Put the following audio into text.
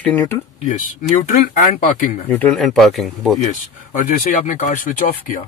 Neutral? Yes, neutral and parking में। Neutral and parking both. Yes, और जैसे ही आपने car switch off किया।